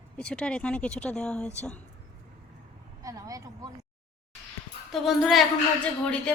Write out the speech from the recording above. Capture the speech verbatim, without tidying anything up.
কিছুটা, আর এখানে কিছুটা দেওয়া হয়েছে। তো বন্ধুরা, এখন বাজে ঘড়িতে।